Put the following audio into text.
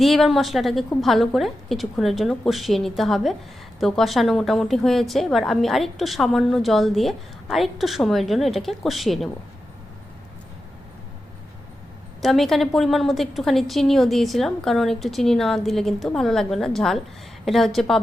দিয়ে এবার মশলাটাকে খুব ভালো করে কিছুক্ষণের জন্য কষিয়ে নিতে হবে। তো কষানো মোটামুটি হয়েছে। এবার আমি আরেকটু সামান্য জল দিয়ে আরেকটু সময়ের জন্য এটাকে কষিয়ে নেব। তো আমি এখানে পরিমাণ মতো একটুখানি চিনিও দিয়েছিলাম, কারণ একটু চিনি না দিলে কিন্তু ভালো লাগবে না ঝাল। এটা হচ্ছে।